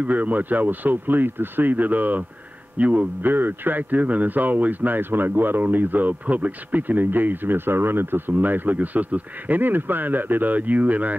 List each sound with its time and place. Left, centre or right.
0.0 s a man's voice: right